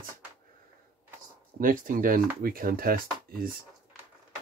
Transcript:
Next thing then we can test is